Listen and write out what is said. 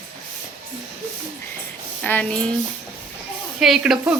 आणि हे इकडं.